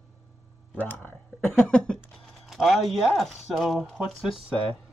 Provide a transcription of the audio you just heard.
Rawr. Yeah, so what's this say?